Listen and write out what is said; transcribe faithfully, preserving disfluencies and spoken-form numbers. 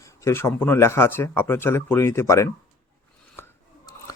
সেটা সম্পূর্ণ লেখা আছে, আপনারা চাইলে পড়ে নিতে পারেন।